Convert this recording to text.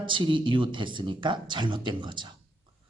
7이 이웃했으니까 잘못된 거죠.